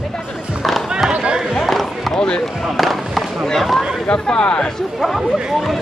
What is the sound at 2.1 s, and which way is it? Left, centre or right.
Speech, left.